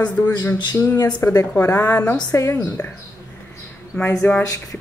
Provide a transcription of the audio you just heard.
As duas juntinhas pra decorar, não sei ainda. Mas eu acho que